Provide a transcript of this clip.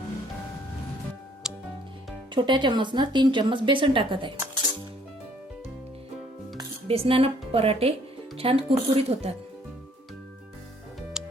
छोट्या चम्मचनं 3 चम्मच बेसन टाकत आहे. बेसनानं पराठे छान कुरकुरीत होतात.